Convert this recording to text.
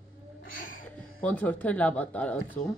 Ոնց որ թե լավ ա տարածում։